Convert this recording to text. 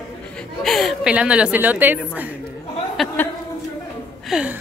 Pelando los elotes.